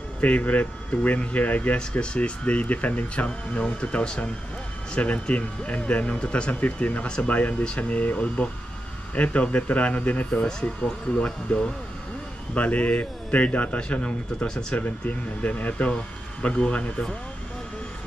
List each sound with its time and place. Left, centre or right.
0.2 s speech: left
14.8 s speech: left